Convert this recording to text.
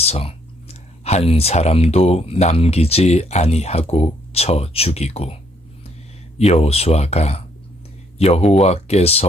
한 사람도 남기지 아니하고 쳐 죽이고 여호수아가 여호와께서.